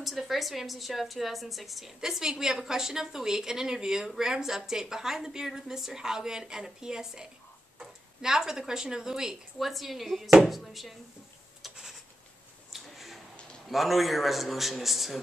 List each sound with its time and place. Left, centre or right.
0.0 s a woman's voice: centre
12.7 s a sound: centre
13.7 s a woman's voice: centre